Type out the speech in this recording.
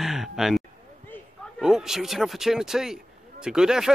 And oh, shooting opportunity. It's a good effort.